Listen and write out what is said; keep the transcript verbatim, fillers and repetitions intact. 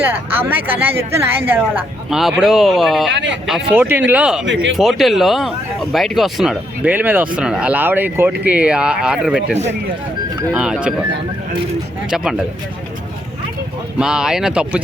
ఆ అమ్మాయికి అన్యాయం చెప్తే న్యాయం జరగాల. ఆ, అప్పుడు ఆ ఫోర్టీన్లో ఫోర్టీన్లో బయటకు వస్తున్నాడు, బెయిల్ మీద వస్తున్నాడు. అలా ఆవిడ ఈ కోర్టుకి ఆ- ఆర్డర్ పెట్టింది. ఆ, చెప్ప చెప్పండి. అది మా ఆయన తప్పు.